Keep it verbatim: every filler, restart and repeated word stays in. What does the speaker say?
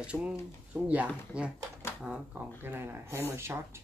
Súng súng dài nha. Đó, còn cái này là hammer shot.